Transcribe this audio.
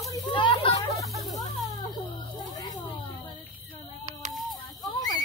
But it's from everyone. Oh my.